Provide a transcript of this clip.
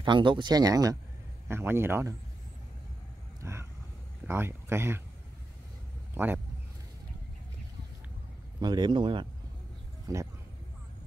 Phân thuốc xé nhãn nữa, không phải như hồi đó nữa. Đó. Rồi ok ha, quá đẹp, 10 điểm luôn các bạn, đẹp.